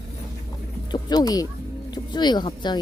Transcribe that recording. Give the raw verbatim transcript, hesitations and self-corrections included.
쪽쪽이, 쪽쪽이가 갑자기.